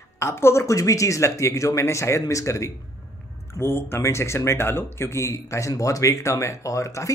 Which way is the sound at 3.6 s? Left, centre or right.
Left.